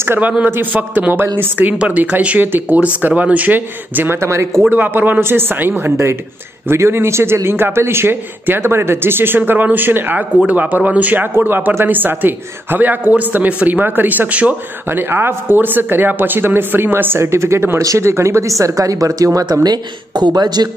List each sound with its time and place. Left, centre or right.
0.2 s speech: right
1.2 s speech: right
1.6 s speech: right
4.2 s speech: right
4.6 s a man's voice: right
11.3 s a man's voice: right